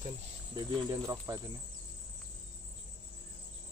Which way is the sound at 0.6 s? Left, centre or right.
Centre.